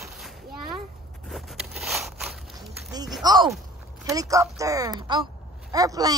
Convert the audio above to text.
Yeah. Digging. Oh! Helicopter! Oh, airplane!